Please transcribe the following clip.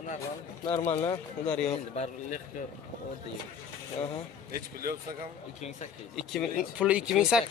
Normal, ular yo'q. Endi baribir легко oddiy. Aha. Nechi pul yo'q akam? 2800. 2000 puli 2800.